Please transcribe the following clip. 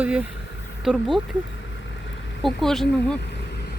Турботи у кожного.